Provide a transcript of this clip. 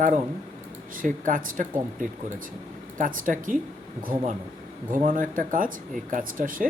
কারণ সে কাজটা কমপ্লিট করেছে। কাজটা কি? ঘুমানো। ঘুমানো একটা কাজ, এই কাজটা সে।